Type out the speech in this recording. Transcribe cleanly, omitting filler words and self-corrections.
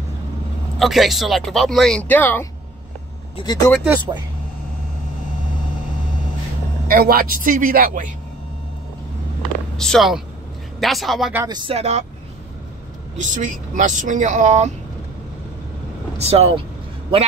Okay, so like if I'm laying down, you can do it this way and watch TV that way. So that's how I got it set up. You see my swinging arm. So what